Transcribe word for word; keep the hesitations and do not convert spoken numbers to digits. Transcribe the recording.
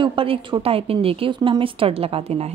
ऊपर एक छोटा आई पिन देके उसमें हमें स्टड लगा देना है।